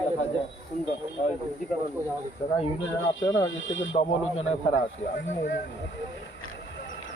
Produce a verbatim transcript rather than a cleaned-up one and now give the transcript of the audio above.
জায়গা ইউনিট জায়গা আছে না, এর থেকে ডবল ওজনের ফেরা আছে। আমি।